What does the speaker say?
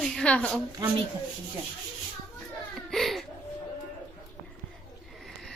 খাও। আমি খাচ্ছি, যা।